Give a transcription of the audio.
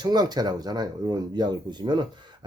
청강체라고 하잖아요. 이런 위약을 보시면은.